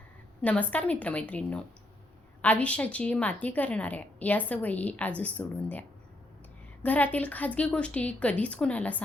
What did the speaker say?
नमस्कार मित्रमैत्रिणींनो, आयुष्याची माती करणाऱ्या या सवयी आजच सोडून द्या. घरातील खाजगी गोष्टी कधीच कुणाला